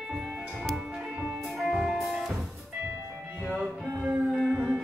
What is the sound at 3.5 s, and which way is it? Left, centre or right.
Music, centre.